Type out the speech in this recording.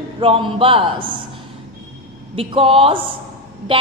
Rhombus, because